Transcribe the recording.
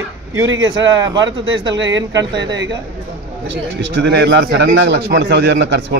ಇವರಿಗೆ ಭಾರತ ದೇಶದಲ್ಲಿ ಏನು ಕಾಣ್ತಾ ಇದೆ ಈಗ? ಇಷ್ಟು ದಿನ ಎಲ್ಲಾರು ಸಡನ್ ಆಗಿ ಲಕ್ಷ್ಮಣ ಸವದಿಯವ್ರನ್ನ ಕರ್ಸ್ಕೊಂಡು.